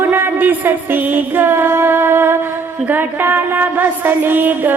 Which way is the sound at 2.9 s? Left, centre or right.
Right.